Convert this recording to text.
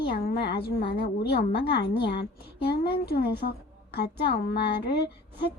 양말 아줌마는 우리 엄마가 아니야. 양말 중에서 가짜 엄마를.